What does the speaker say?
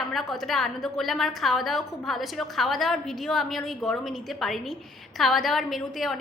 আমরা কতটা আনন্দ করলাম। আর খাওয়া দাওয়া খুব ভালো ছিল। খাওয়া দাওয়ার ভিডিও আমি আর ওই গরমে নিতে পারিনি। খাওয়া দাওয়ার মেনুতে অনেক।